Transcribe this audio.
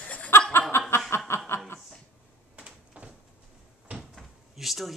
Nice. You're still